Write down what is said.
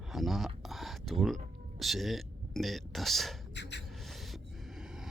하나, 둘, 셋, 넷, 다섯.